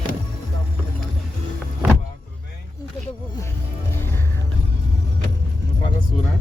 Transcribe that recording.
Olá, tudo bem? Tudo bom. No Plaza Sul, né?